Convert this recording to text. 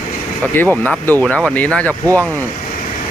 เมื่อกี้ผมนับดูนะ วันนี้น่าจะพ่วง